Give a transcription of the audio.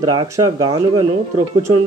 ద్రాక్ష గానుగను త్రొక్కుచుండు.